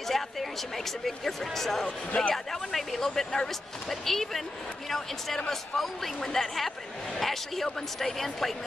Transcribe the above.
Out there and she makes a big difference. So, but yeah, that one made me a little bit nervous. But even, you know, instead of us folding when that happened, Ashley Hilbun stayed in, played